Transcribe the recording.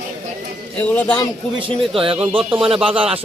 এগুলো দাম খুবই সীমিত এখন বর্তমানে বাজার।